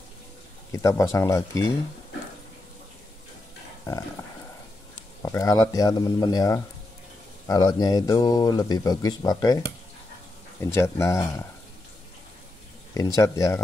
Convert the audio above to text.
Kita pasang lagi. Nah, pakai alat ya teman-teman ya. Alatnya itu lebih bagus pakai pinset. Nah, pinset ya.